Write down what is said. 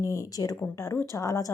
చేరుకుంటారు. చాలా.